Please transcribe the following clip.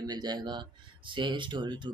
मिल जाएगा। Same story to.